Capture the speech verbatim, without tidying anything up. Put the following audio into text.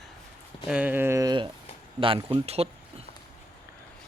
เอ่อด่านขุนทด